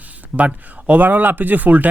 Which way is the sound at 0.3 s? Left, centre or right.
Right.